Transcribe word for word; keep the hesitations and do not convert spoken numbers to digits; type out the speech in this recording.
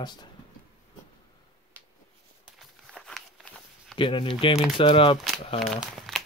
Getting a new gaming setup. Uh,